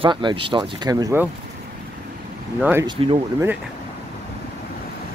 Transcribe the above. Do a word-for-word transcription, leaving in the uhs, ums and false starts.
Fat mode is starting to come as well. No, it's been normal at the minute.